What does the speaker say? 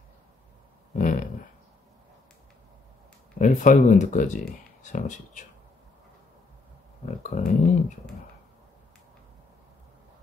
예, L5 band까지 사용할 수 있죠. Alkaline.